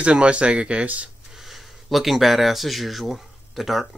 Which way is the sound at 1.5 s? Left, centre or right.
Centre.